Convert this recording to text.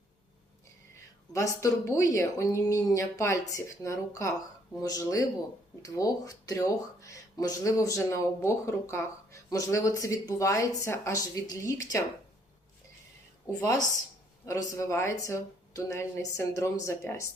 Вас турбує оніміння пальців на руках, можливо, двох, трьох, можливо, вже на обох руках, можливо, це відбувається аж від ліктя. У вас розвивається тунельний синдром зап'ястя.